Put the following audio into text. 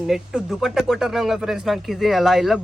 ನೆಟ್ಟು ದುಪಟ್ಟ ಕೊಟ್ಟಾರ ನಂಗೆ ಫ್ರೆಂಡ್ಸ್. ನಂಗೆ ಕಿದಿ ಎಲ್ಲ ಇಲ್ಲ.